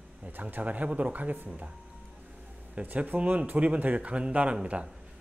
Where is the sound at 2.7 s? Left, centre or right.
Right.